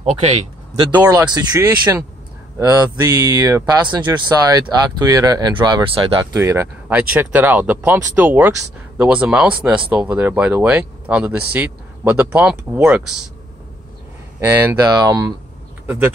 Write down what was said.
Okay, the door lock situation, the passenger side actuator and driver side actuator. I checked it out. The pump still works. There was a mouse nest over there, by the way, under the seat, but the pump works. And the